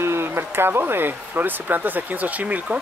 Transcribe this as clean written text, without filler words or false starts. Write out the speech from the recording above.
El mercado de flores y plantas aquí en Xochimilco.